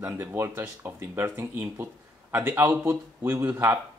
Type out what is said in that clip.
than the voltage of the inverting input, at the output we will have